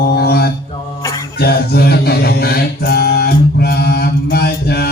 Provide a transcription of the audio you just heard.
ต จะ สุยิฏฐัง พรหมจา